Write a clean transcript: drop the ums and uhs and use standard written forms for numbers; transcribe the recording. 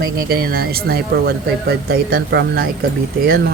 Maingay kanina, Sniper 155 Titan from Naic Cavite. Yan mga